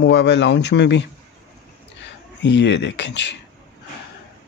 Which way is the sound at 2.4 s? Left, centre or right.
Left.